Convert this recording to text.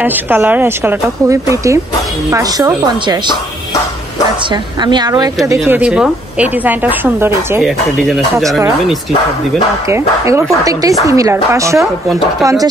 Ash colour, ash কালারটা খুবই pretty, 550। আচ্ছা, আমি আরো একটা দেখিয়ে দিব। এই ডিজাইনটা সুন্দর, এই যে একটা ডিজাইন আছে, যারা নেবেন স্ক্রিনশট দিবেন। ওকে, এগুলো প্রত্যেকটাই সিমিলার, 550।